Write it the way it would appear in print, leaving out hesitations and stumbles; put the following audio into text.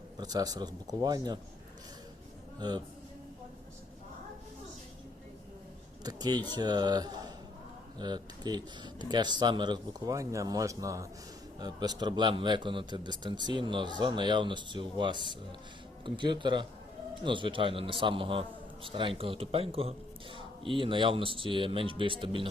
Процес розблокування. Таке ж саме розблокування можна без проблем виконати дистанційно за наявністю у вас комп'ютера, ну, звичайно, не самого старенького тупенького, і наявності менш більш стабільного.